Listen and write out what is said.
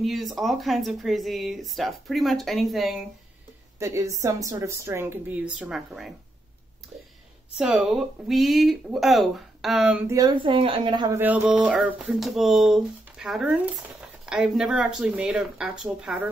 Use all kinds of crazy stuff. Pretty much anything that is some sort of string can be used for macrame. So the other thing I'm going to have available are printable patterns. I've never actually made an actual pattern.